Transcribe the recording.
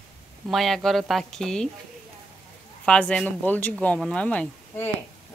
Mãe agora tá aqui fazendo um bolo de goma, não é, mãe? É.